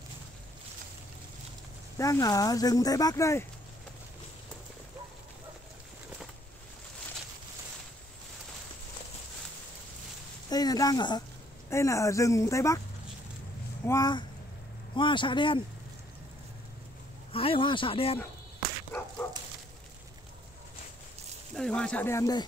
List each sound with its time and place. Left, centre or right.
2.0 s speech: centre
10.5 s speech: centre
13.8 s speech: centre
17.3 s speech: left
19.2 s dog: centre
21.5 s speech: centre